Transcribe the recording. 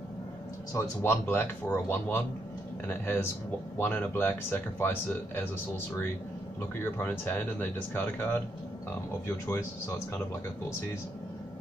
So it's 1 black for a 1/1, and it has 1 and a black, sacrifice it as a sorcery, look at your opponent's hand and they discard a card of your choice, so it's kind of like a Thoughtseize.